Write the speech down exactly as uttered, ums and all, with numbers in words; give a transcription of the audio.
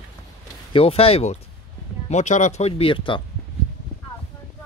Jó fej volt? Mocsarat hogy bírta?